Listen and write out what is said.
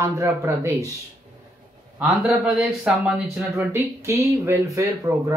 Andhra Pradesh. Andhra Pradesh సంబంధించినటువంటి key welfare programme.